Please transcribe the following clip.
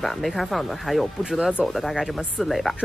没开放的，还有不值得走的，大概这么四类吧。首